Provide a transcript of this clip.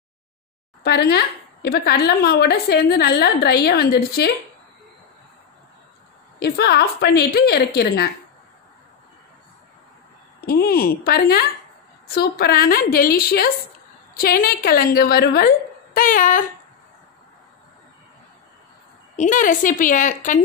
பாருங்கள், இப்போ கடலை மாவோட சேர்ந்து நல்லா ட்ரையாக வந்துடுச்சு. இப்போ ஆஃப் பண்ணிவிட்டு இறக்கிடுங்க. பாருங்கள், சூப்பரான டெலிஷியஸ் சேனைக்கிழங்கு வறுவல் தயார். இந்த ரெசிபியை